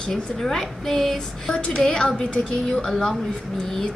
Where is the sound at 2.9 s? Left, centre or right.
Centre.